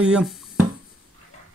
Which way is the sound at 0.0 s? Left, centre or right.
Centre.